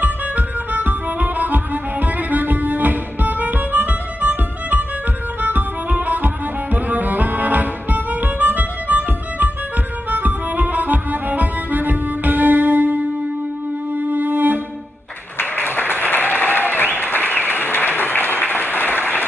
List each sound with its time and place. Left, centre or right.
0.0 s music: right
13.9 s music: right
15.3 s applause: left